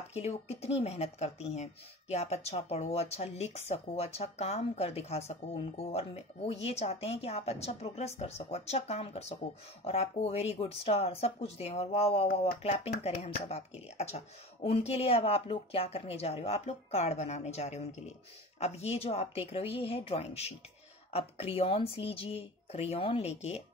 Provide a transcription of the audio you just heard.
आपके लिए वो कितनी मेहनत करती हैं कि आप अच्छा पढ़ो, अच्छा लिख सको, अच्छा काम कर दिखा सको उनको। और वो ये चाहते हैं कि आप अच्छा प्रोग्रेस कर सको, अच्छा काम कर सको और आपको very good star सब कुछ दें और वाह वाह वाह वाह क्लैपिंग करें हम सब आपके लिए। अच्छा, उनके लिए अब आप लोग क्या करने जा रहे हो, आप लोग कार्ड बनाने जा रहे हो उनके लिए। अब ये जो आप देख रहे हो ये है ड्राइंग शीट। अब क्रियॉन्स लीजिए, क्रेयॉन लेके।